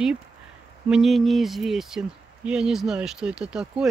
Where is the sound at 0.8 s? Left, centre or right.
Centre.